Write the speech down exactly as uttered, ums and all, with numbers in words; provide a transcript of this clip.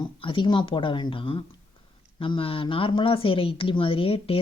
அதிகமாக போட வேண்டாம். நம்ம நார்மலாக செய்கிற இட்லி மாதிரியே டேஸ்ட்.